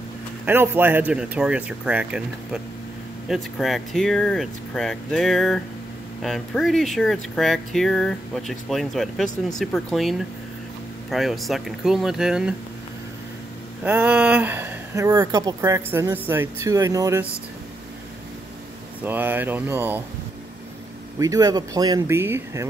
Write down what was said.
I know flatheads are notorious for cracking, but it's cracked here, it's cracked there. I'm pretty sure it's cracked here, which explains why the piston's super clean. Probably was sucking coolant in. There were a couple cracks on this side too, I noticed. So I don't know. We do have a plan B, and